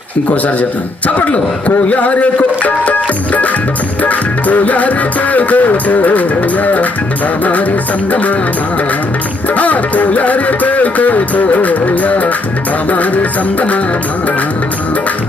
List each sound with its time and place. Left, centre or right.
1.0 s music: left
8.1 s music: left
9.6 s music: left